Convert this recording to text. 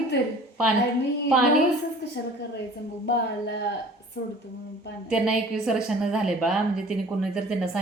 पाणी. पाणी. नवसच कशाला करायचं मग, बाळाला सोडतो म्हणून पाणी. त्यांना 21 वर्षांना झाले बा, म्हणजे तिने कोणी तर त्यांना.